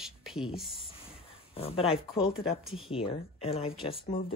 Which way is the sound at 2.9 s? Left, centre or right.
Centre.